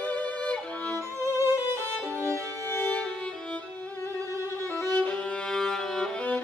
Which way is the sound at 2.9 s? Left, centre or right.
Centre.